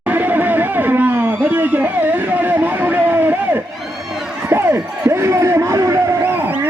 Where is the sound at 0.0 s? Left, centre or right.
Right.